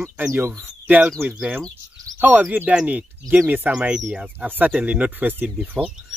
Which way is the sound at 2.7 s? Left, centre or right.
Right.